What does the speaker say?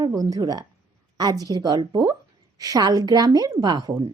বন্ধুরা, আজকের গল্প শালগ্রামের বাহন।